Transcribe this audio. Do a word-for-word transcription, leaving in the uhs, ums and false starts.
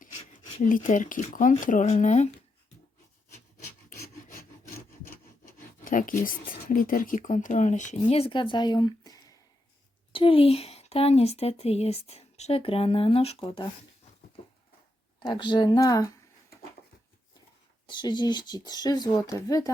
Literki kontrolne. Tak jest, literki kontrolne się nie zgadzają, czyli ta niestety jest przegrana, no szkoda. Także na trzydzieści trzy złote wydane.